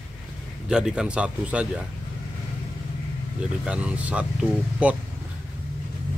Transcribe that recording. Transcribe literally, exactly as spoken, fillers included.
Jadikan satu saja, jadikan satu pot.